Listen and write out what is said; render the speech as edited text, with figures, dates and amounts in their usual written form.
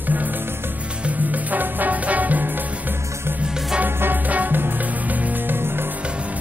(no speech)